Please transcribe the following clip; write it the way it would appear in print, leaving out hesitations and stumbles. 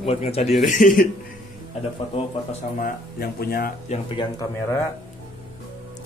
Buat ngaca diri. Ada foto-foto sama yang punya, yang pegang kamera.